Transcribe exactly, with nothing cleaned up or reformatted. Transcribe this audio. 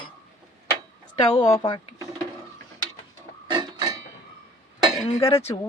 Stove ഓഫാക്കി. ഭയങ്കര ചൂട്.